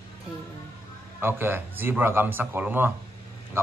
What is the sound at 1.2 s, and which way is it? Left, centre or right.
A man's voice, centre.